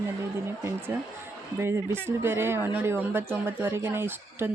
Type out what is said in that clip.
ಇದ್ದೀನಿ ಫ್ರೆಂಡ್ಸು. ಬಿಸಿಲು ಬೇರೆ ನೋಡಿ, 9, 9:30ಗೆ ಇಷ್ಟೊಂದು.